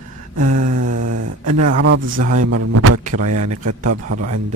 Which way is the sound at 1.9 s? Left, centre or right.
Right.